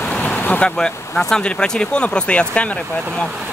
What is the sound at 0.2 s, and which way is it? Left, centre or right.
Vehicle, left.